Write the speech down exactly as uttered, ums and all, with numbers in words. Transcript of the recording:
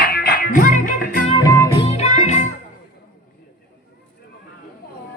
முரட்டுக்கால நீதானா?